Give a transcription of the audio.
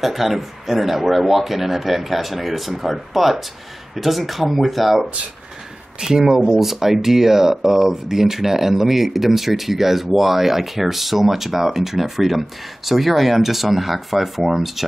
That kind of internet where I walk in and I pay in cash and I get a SIM card. But it doesn't come without T-Mobile's idea of the internet, and let me demonstrate to you guys why I care so much about internet freedom. So here I am just on the Hak5 forums.